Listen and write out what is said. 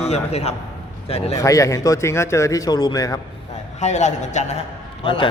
ยังไม่เคยทำใช่เดี๋ยวแรก ใครอยากเห็นตัวจริงก็เจอที่โชว์รูมเลยครับ ใช่ให้เวลาถึงวันจันทร์นะฮะ วันจันทร์